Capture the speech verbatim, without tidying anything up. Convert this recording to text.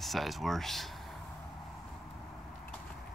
This side's worse.